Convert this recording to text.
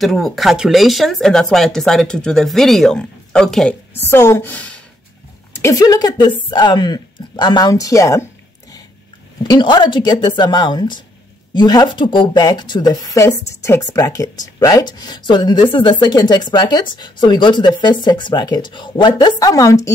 through calculations, and that's why I decided to do the video. Okay, so if you look at this amount here, in order to get this amount, you have to go back to the first tax bracket, right? So then this is the second tax bracket. So we go to the first tax bracket. What this amount